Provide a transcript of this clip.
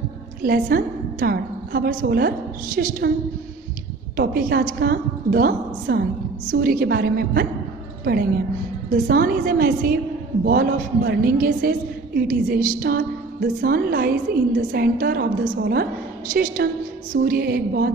Lesson third, our solar system. Topic आज का the सन, सूर्य के बारे में अपन पढ़ेंगे। The sun is a massive ball of burning gases. It is a star. The sun lies in the centre of the solar system. सूर्य एक बहुत